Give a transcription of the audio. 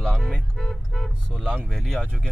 सोलांग में, सोलांग वैली आ चुके।